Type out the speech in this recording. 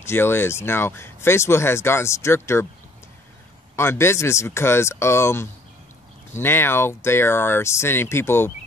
Jail is. Now, Facebook has gotten stricter on business because now they are sending people